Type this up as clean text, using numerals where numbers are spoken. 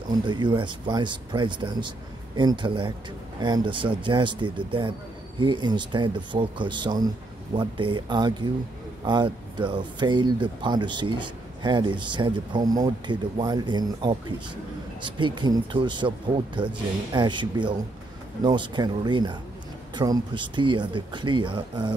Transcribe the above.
On the U.S. Vice President's intellect and suggested that he instead focus on what they argue are the failed policies Harris has promoted while in office. Speaking to supporters in Asheville, North Carolina, Trump steered clear of